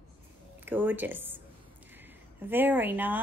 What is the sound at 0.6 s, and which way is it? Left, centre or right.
Speech, centre.